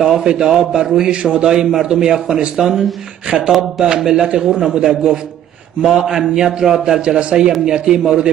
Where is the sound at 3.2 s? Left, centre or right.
Right.